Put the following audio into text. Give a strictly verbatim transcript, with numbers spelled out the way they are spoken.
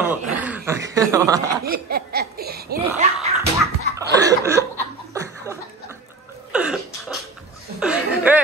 Eh.